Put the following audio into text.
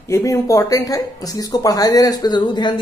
ये भी इंपॉर्टेंट है, इसलिए इसको पढ़ाई दे रहे हैं, इस पर जरूर ध्यान।